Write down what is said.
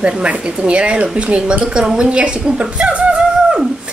Supermarket, cum era el obișnuit, mă duc în România și cumpăr.